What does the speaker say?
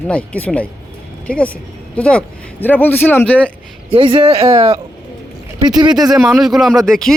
নাই, কিছু নাই, ঠিক আছে। তো যাই হোক, যেটা বলতেছিলাম যে এই যে পৃথিবীতে যে মানুষগুলো আমরা দেখি।